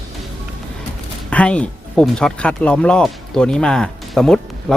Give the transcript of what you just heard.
ให้ปุ่ม shortcut ล้อมรอบตัวนี้มา สมมติเรา